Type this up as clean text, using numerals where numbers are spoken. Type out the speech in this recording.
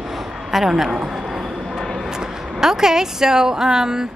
I don't know. Okay, so.